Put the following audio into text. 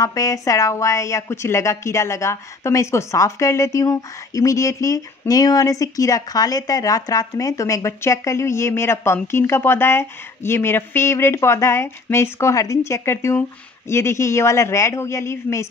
पे सड़ा हुआ है या कुछ लगा, कीड़ा लगा, तो मैं इसको साफ़ कर लेती हूँ इमीडिएटली। नहीं होने से कीड़ा खा लेता है रात रात में, तो मैं एक बार चेक कर ली। ये मेरा पम्पकिन का पौधा है, ये मेरा फेवरेट पौधा है, मैं इसको हर दिन चेक करती हूँ। ये देखिए ये वाला रेड हो गया लीफ, मैं।